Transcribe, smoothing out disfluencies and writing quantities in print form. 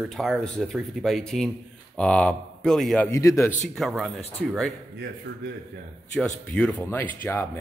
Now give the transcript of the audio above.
Tire. This is a 350 by 18. Billy, you did the seat cover on this too, right? Yeah, sure did, Ken. Just beautiful. Nice job, man.